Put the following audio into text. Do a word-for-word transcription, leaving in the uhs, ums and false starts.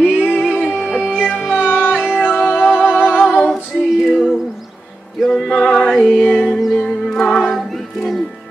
I give my all to you. You're my end and my beginning.